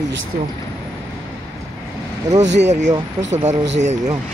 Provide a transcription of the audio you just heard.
Visto. Roserio, questo va a Roserio.